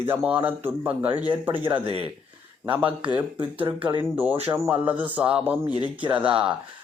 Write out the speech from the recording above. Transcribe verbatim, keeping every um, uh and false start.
விதமான துன்பங்கள் ஏற்படுகிறது? நமக்கு பித்ருக்களின் தோஷம் அல்லது சாபம் இருக்கிறதா?